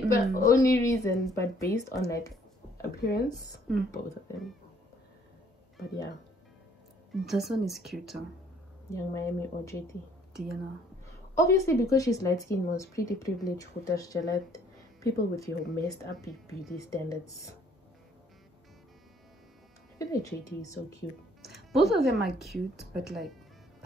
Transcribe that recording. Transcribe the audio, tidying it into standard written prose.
The only reason, but based on like appearance, both of them. But yeah. This one is cuter. Yung Miami or JT? Diana. Obviously, because she's light skinned, most pretty privileged, goeters, Gillette, people with your messed up beauty standards. I feel like JT is so cute. Both of them are cute, but like.